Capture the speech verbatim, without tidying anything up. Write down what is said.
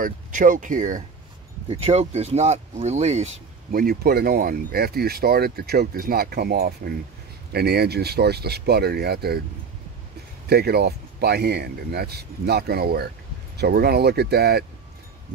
Our choke here, the choke does not release when you put it on. After you start it, the choke does not come off, and, and the engine starts to sputter, and you have to take it off by hand, and that's not gonna work. So we're gonna look at that.